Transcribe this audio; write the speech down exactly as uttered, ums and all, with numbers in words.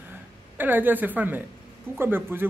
Elle a dit à ses fans, mais pourquoi me posez